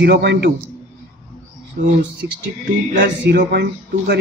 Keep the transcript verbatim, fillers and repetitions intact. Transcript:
Zero point two. So sixty two plus zero point two.